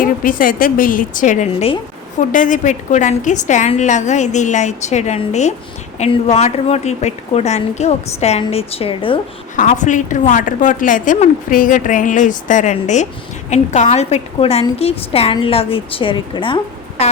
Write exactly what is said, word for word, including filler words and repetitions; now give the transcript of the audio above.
Rupees అయితే bill ఇచ్చాడండి. Food అది పెట్టుకోవడానికి స్టాండ్ లాగా ఇది ఇలా ఇచ్చాడండి. And water bottle పెట్టుకోవడానికి ఒక స్టాండ్ ఇచ్చాడు. Half litre water bottle అయితే మనకు ఫ్రీగా ట్రైన్లో ఇస్తారండి. అండ్ కాల్ పెట్టుకోవడానికి స్టాండ్ లాగా ఇచ్చారు ఇక్కడ.